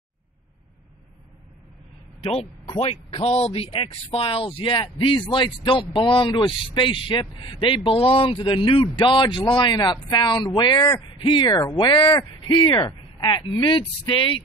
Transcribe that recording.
Don't quite call the X-Files yet. These lights don't belong to a spaceship. They belong to the new Dodge lineup found where? Here. Where? Here. At Mid-State.